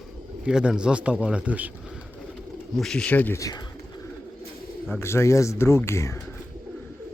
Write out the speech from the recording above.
Jeden został, ale też musi siedzieć. Także jest drugi.